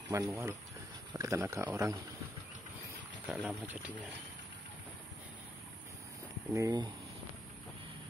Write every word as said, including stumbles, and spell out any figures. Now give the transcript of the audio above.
Manual, pakai tenaga orang, agak lama jadinya. Ini.